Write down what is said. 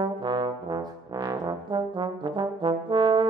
(no speech)